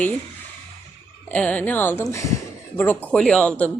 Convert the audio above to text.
Değil. Ne aldım? Brokoli aldım.